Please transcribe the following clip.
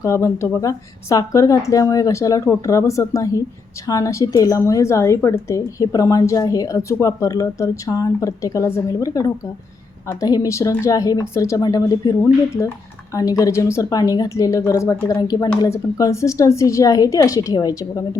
बनतो बघा. साखर घातल्यामुळे घशाला ठोठरा बसत नाही, छान अशी तेलामुळे जाळी पडते. हे प्रमाण जे आहे अचूक वापरलं तर छान प्रत्येकाला जमेल बरं का ढोकळा. आता हे मिश्रण जे आहे मिक्सरच्या भांड्यामध्ये फिरवून घेतलं आणि गरजेनुसार पाणी घातलेलं, गरज वाटली तर आणखी पाणी घालायचं, पण कन्सिस्टन्सी जी आहे ती अशी ठेवायची. बघा मी.